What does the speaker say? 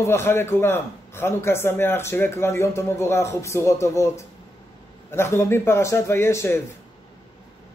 וברכה לכולם, חנוכה שמח, שיהיה לכולנו יום טוב ומבורך ובשורות טובות. אנחנו לומדים פרשת וישב.